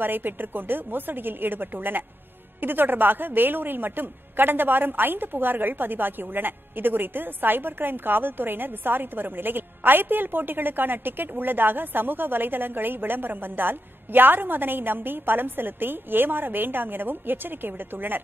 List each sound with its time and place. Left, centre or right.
0.0 s a woman's voice: right